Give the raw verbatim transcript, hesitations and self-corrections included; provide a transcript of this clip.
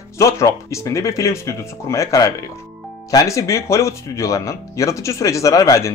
Zoetrope isminde bir film stüdyosu kurmaya karar veriyor. Kendisi büyük Hollywood stüdyolarının yaratıcı sürece zarar verdiğini.